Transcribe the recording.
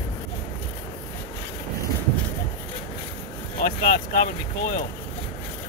I start scrubbing my coil.